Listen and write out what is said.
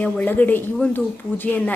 ಒಳಗಡೆ ಈ ಒಂದು ಪೂಜೆಯನ್ನು.